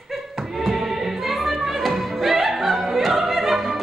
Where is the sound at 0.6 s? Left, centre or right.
Centre.